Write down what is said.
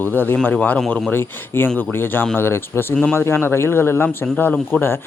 அதே மாதிரி வாரம் ஒரு முறை இயங்கக்கூடிய ஜாம்நகர் எக்ஸ்பிரஸ், இந்த மாதிரியான ரயில்கள் எல்லாம் சென்றாலும் கூட.